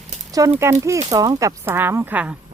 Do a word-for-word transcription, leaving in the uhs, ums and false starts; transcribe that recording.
ชนกันที่สองกับสามค่ะ